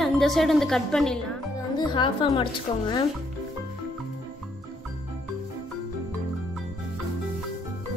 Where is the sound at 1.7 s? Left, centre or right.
Centre.